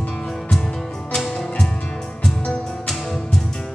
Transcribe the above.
(no speech)